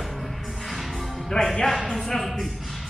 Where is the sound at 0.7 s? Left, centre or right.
Centre.